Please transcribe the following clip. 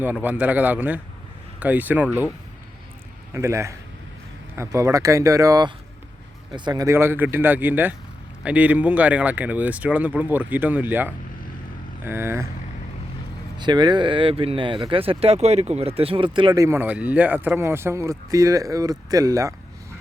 പറഞ്ഞു. പന്തലൊക്കെ ഇതാക്കണ് കഴിച്ചിനുള്ളൂ, കണ്ടില്ലേ. അപ്പോൾ ഇവിടെയൊക്കെ അതിന്റെ ഓരോ സംഗതികളൊക്കെ കെട്ടിണ്ടാക്കിയതിന്റെ അതിന്റെ ഇരുമ്പും കാര്യങ്ങളൊക്കെയാണ്. വേസ്റ്റുകളൊന്നും ഇപ്പോഴും പൊറുക്കിയിട്ടൊന്നുമില്ല. പക്ഷെ ഇവർ പിന്നെ ഇതൊക്കെ സെറ്റാക്കുമായിരിക്കും. ഇവർ അത്യാവശ്യം വൃത്തിയുള്ള ടീമാണ്. വലിയ അത്ര മോശം വൃത്തിയല്ല.